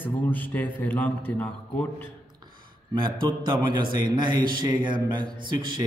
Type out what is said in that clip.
Wünschte, verlangte nach Gott. Mert tudtam, hogy az én nehézségemben szükség.